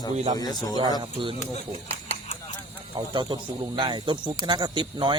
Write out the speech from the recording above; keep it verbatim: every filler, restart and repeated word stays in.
บุรีรัมย์นี่สุดยอดครับพื้นโอ้โห เอาเจ้าต้นฟุกลงได้ ต้นฟุกชนะกระติบน้อย